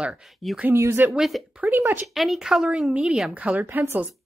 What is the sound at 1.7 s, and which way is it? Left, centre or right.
Speech, right.